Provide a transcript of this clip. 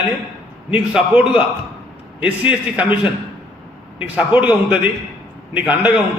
నీకు సపోర్టుగా SC ST commission నీకు సపోర్టుగా ఉంటుంది, నీకు అండగా ఉంటుంది.